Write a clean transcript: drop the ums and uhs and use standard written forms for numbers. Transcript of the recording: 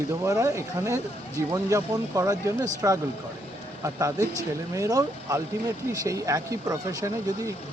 বিধবারা এখানে জীবনযাপন করার জন্য স্ট্রাগল করে, আর তাদের ছেলেমেয়েরাও আলটিমেটলি সেই একই প্রফেশনে যদি।